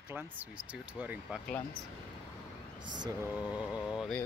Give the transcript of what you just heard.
Parklands, we still touring Parklands. So